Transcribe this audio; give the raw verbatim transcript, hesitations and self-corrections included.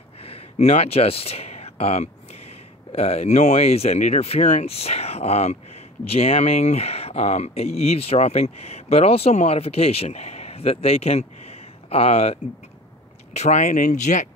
Not just um, uh, noise and interference, um, jamming, um, eavesdropping, but also modification, that they can uh, try and inject.